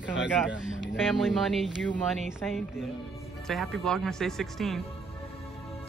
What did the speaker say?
We got family money, you money, same thing. Say happy Vlogmas Day 16.